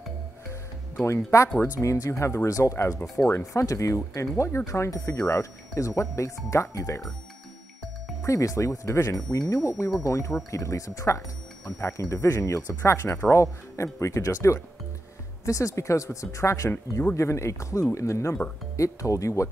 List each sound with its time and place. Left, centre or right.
1.0 s speech: left
3.6 s speech: left
8.2 s speech: left
18.8 s speech: left